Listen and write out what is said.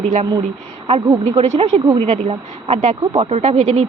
দিলাম মুড়ি, আর ঘুগনি করেছিলাম সেই ঘুগনিটা দিলাম। আর দেখো পটলটা ভেজে নিচ্ছি।